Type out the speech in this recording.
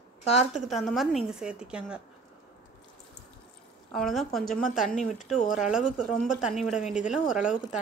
காரத்துக்கு தகுந்த மாதிரி நீங்கள் சேர்த்திக்கங்க. அவ்வளோதான். கொஞ்சமாக தண்ணி விட்டுட்டு ஓரளவுக்கு, ரொம்ப தண்ணி விட வேண்டியதில்லை, ஓரளவுக்கு.